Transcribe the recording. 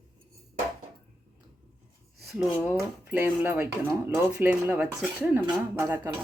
Slow ஃப்ளேமில் வைக்கணும். Low ஃப்ளேமில் வச்சுட்டு நம்ம வதக்கலாம்.